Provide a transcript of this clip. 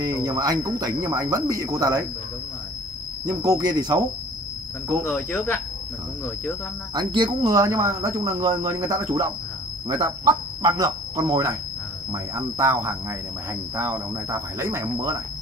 Nhưng mà anh cũng tỉnh, nhưng mà anh vẫn bị cô ta lấy. Đúng rồi. Nhưng mà cô kia thì xấu. Mình cũng ngừa trước đó, mình cũng ngừa trước lắm đó. Anh kia cũng ngừa, nhưng mà nói chung là người ta đã chủ động. Người ta bắt bằng được con mồi này. Mày ăn tao hàng ngày này, mày hành tao này, hôm nay tao phải lấy mày một mớ này.